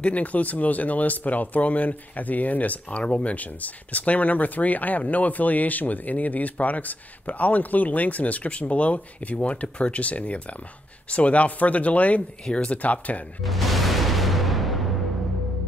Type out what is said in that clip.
Didn't include some of those in the list, but I'll throw them in at the end as honorable mentions. Disclaimer number 3, I have no affiliation with any of these products, but I'll include links in the description below if you want to purchase any of them. So without further delay, here's the top 10.